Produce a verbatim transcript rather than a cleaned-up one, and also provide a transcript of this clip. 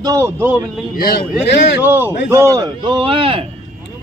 दो दो मिल रही, दो एक दो दो दो हैं।